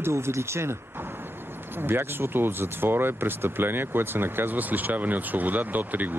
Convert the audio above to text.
Увеличена. Бягството от затвора е престъпление, което се наказва с лишаване от свобода до 3 години.